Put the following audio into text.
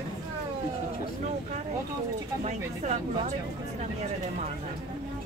Nu, care mai închisă la culoare cu puțină miere de mană.